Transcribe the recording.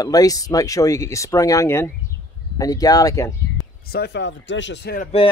At least make sure you get your spring onion and your garlic in. So far the dish has had about